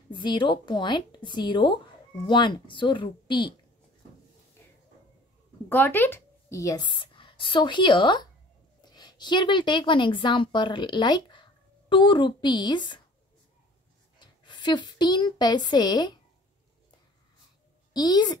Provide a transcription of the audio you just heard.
0.01. So rupee. Got it? Yes. So here we'll take one example like 2 rupees 15 paise is